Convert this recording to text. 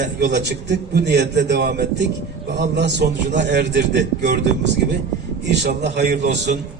Yola çıktık. Bu niyetle devam ettik ve Allah sonucuna erdirdi gördüğümüz gibi. İnşallah hayırlı olsun.